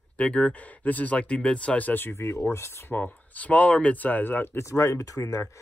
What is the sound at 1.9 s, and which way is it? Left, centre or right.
Speech, left.